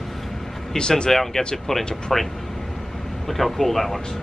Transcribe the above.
He sends it out and gets it put into print. Look how cool that looks.